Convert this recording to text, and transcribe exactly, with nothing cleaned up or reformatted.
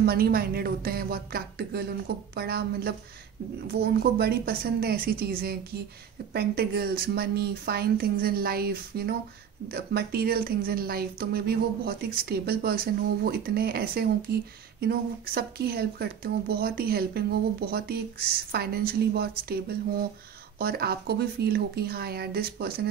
Money minded होते हैं, बहुत प्रैक्टिकल, उनको बड़ा मतलब वो उनको बड़ी पसंद है ऐसी चीज़ें कि pentacles, money, fine things in life, you know material things in life। तो मे बी वो बहुत ही स्टेबल पर्सन हो, वो इतने ऐसे हों कि you know वो सबकी हेल्प करते हों, बहुत ही हेल्पिंग हो, वो बहुत ही फाइनेंशियली बहुत स्टेबल हों और आपको भी फील हो कि हाँ यार, this person.